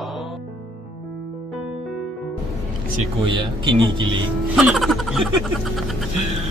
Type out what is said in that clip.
Si Kuya, kinikilig.